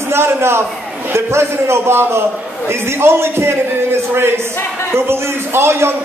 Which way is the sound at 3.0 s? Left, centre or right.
Right.